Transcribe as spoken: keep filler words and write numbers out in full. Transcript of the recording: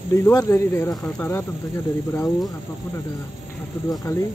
Di luar dari daerah Kaltara, tentunya dari Berau, apapun ada satu dua kali.